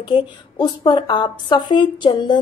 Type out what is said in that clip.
के उस पर आप सफ़ेद चंदन।